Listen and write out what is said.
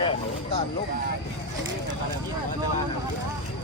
ต้านลม